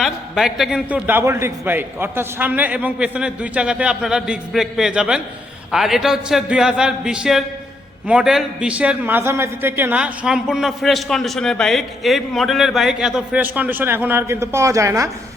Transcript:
বাইকটা কিন্তু double disc bike, অর্থাৎ সামনে এবং পেছনে দুই চাকাতে আপনারা ডিস্ক ব্রেক পেয়ে যাবেন। আর এটা হচ্ছে 2020-এর মডেল, 20-এর মাঝামাঝিতে কেনা, সম্পূর্ণ ফ্রেশ কন্ডিশনের বাইক। এই মডেলের বাইক এত ফ্রেশ কন্ডিশন এখন আর কিন্তু পাওয়া যায় না।